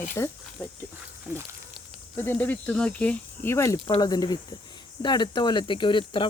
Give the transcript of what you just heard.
പറ്റും. കണ്ടോ? അപ്പോൾ ഇതിന്റെ വിത്ത് നോക്കിയേ, ഈ വലിപ്പമുള്ള ഇതിന്റെ വിത്ത്. ഇത് അടുത്ത കൊല്ലത്തേക്ക് ഒരു ഇത്ര.